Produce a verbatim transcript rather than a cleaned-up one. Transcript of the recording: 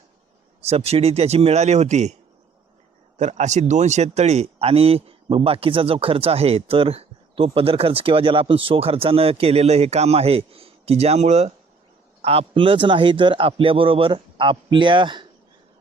Subsidy त्याची मिळाली होती. तर अशी दोन शेततळी आणि मग बाकीचा जो खर्च आहे तर तो पदर खर्च किंवा ज्याला आपण स्वखर्चानं केलेलं हे काम आहे की ज्यामुळं आपलंच नाही तर आपल्याबरोबर आपल्या.